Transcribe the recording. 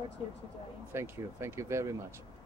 Here today. Thank you. Thank you very much.